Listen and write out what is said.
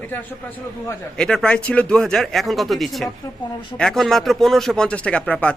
এটা আসলে প্রাইস হলো 2000। এটার প্রাইস ছিল 2000, এখন কত দিচ্ছেন? মাত্র 1500। এখন মাত্র 1550 টাকা আপনারা পাচ্ছেন।